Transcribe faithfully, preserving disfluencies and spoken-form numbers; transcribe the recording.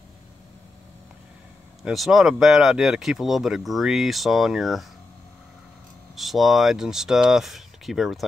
And it's not a bad idea to keep a little bit of grease on your slides and stuff to keep everything.